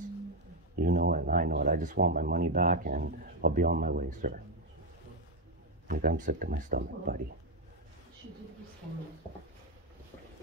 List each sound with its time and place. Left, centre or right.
0.7 s speech: right
5.9 s speech: right